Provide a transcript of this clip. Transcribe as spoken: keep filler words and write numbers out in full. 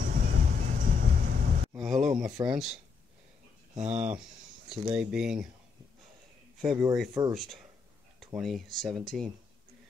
Well, hello, my friends. Uh, today being February first, twenty seventeen.